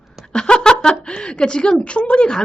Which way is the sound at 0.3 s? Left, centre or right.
Left.